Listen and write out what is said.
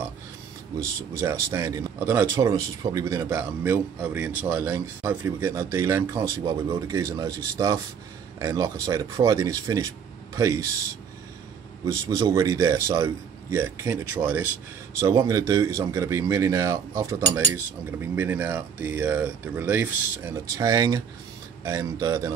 Was outstanding. I don't know, tolerance was probably within about a mil over the entire length. Hopefully we'll get no delam. Can't see why we will. The geezer knows his stuff. And like I say, the pride in his finished piece was already there. So yeah, keen to try this. So what I'm going to do is I'm going to be milling out, after I've done these, I'm going to be milling out the reliefs and the tang, and then